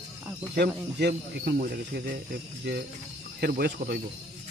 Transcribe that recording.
আর করতে পারি না। যে এখন মরে গেছে, যে এর বয়স কত হইব?